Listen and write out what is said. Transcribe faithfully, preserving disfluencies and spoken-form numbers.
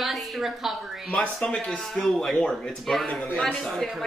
Just recovering. My stomach is still like warm. It's burning on the inside.